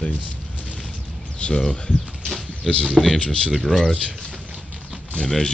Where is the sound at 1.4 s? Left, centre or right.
Left.